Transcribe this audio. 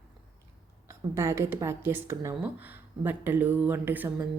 Bag అయితే pack చేసుకున్నాము. బట్టలు, వంటకి సంబంధించి.